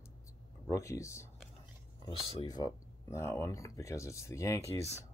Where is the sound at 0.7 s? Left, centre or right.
Centre.